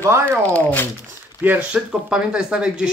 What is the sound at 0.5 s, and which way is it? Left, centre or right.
Speech, left.